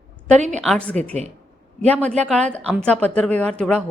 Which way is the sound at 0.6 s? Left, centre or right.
Centre.